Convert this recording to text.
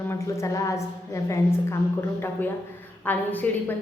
म्हटलं चला आज या फॅनचं काम करून टाकूया. आणि शिडी पण.